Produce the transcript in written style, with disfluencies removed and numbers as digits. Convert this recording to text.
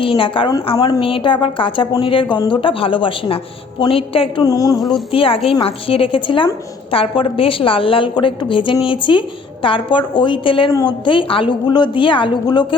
দিই না, কারণ আমার মেয়েটা আবার কাঁচা পনিরের গন্ধটা ভালোবাসে না। পনিরটা একটু নুন হলুদ দিয়ে আগেই মাখিয়ে রেখেছিলাম, তারপর বেশ লাল লাল করে একটু ভেজে নিয়েছি। তারপর ওই তেলের মধ্যেই আলুগুলো দিয়ে আলুগুলোকে।